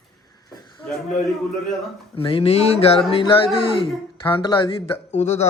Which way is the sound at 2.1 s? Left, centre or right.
Centre.